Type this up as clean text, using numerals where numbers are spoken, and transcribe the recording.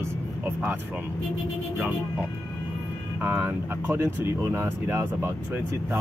Of art from ground up. And according to the owners, it has about 20,000.